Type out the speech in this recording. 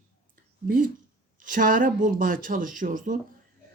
Bir çare bulmaya çalışıyorsun.